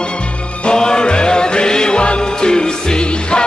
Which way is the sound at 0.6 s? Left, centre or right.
Left.